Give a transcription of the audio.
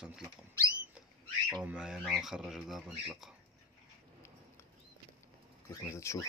نطلقهم. بقاو معايا، أنا غنخرج دابا نطلقها. كيف ما تشوفوا.